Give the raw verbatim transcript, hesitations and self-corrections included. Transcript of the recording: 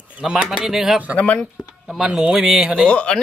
น้ำมันมานิดนึงครับ น้ำมัน น้ำมันหมูไม่มีวันนี้ โอ้อัน